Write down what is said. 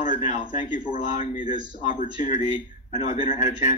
Honored now. Thank you for allowing me this opportunity. I know I've had a chance.